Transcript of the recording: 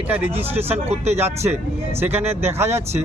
এটা রেজিস্ট্রেশন করতে যাচ্ছে, সেখানে দেখা যাচ্ছে।